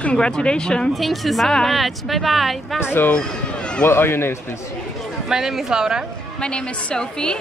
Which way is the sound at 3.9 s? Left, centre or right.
Left.